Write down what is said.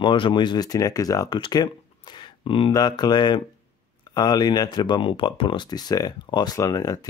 Možemo izvesti neke zaključke, dakle, ali ne trebamo u potpunosti se oslanjati.